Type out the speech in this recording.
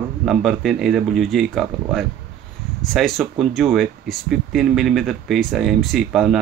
Number 10 AWG copper wire. Size of conduit is 15 mm face IMC. Paano?